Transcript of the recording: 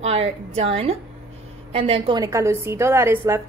Are done. And then con el calorcito that is left.